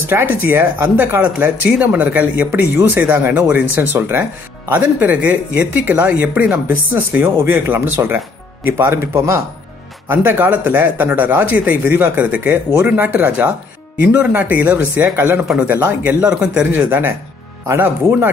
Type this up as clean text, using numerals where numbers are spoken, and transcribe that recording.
ஸ்ட்ராட்டஜியை அந்த காலத்துல சீன மன்னர்கள் எப்படி யூஸ் செய்தாங்கன்னு ஒரு இன்சிடென்ட் சொல்றேன். அதன் பிறகு எத்திக்கலா எப்படி நம்ம பிசினஸ்லயும் உபயோகிக்கலாம்னு சொல்றேன். இப்ப ஆரம்பிப்போமா? அந்த காலத்துல தன்னோட ராஜ்யத்தை விரிவாக்குறதுக்கு ஒரு நாட்டு ராஜா இன்னொரு நாட்டு இளவரசிய கல்யாணம் பண்ணுவதெல்லாம் எல்லாருக்கும் தெரிஞ்சது தானே. ஆனா வூ.